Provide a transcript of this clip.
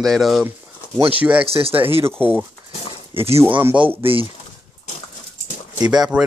That once you access that heater core, if you unbolt the evaporator